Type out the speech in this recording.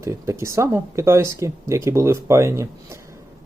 Такі само китайські, які були впаяні.